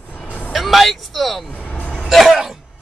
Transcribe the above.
It makes them!